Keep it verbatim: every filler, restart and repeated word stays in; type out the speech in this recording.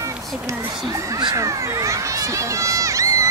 Egal, ich schaff das schon. Ich schaff das.